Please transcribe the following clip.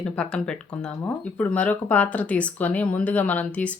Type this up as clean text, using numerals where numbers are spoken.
పక్కన పెట్టుకుందాము. ఇప్పుడు మరొక పాత్ర తీసుకొని ముందుగా మనం తీసి